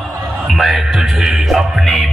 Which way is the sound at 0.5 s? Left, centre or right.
Centre.